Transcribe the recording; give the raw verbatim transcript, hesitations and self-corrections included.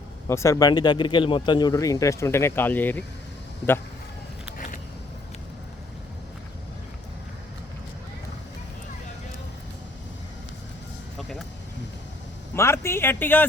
ఒకసారి బండి దగ్గరికి వెళ్ళి మొత్తం చూడరు. ఇంట్రెస్ట్ ఉంటేనే కాల్ చేయరు. దా. ఓకేనా? మారుతి ఎర్టిగా.